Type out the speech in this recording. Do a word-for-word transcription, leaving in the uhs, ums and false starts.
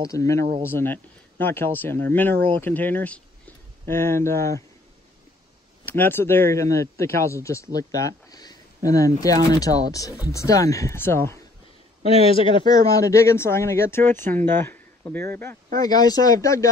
And minerals in it, not calcium. They're mineral containers, and uh, that's it there. And the, the cows will just lick that and then down until it's it's done. So anyways, I got a fair amount of digging, so I'm gonna get to it, and uh, I'll be right back. All right guys, so I've dug down.